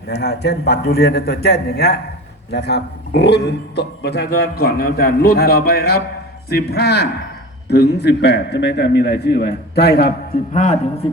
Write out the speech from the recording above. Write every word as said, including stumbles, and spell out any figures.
นะฮะเช่นบัตรยูเรียไนโตรเจนอย่างเงี้ยนะครับ รุ่นต่อประชาชนก่อนนะอาจารย์รุ่นต่อไปครับ สิบห้า ถึง สิบแปด ใช่ไหมอาจารย์มีรายชื่อไหม ใช่ครับ สิบห้าถึง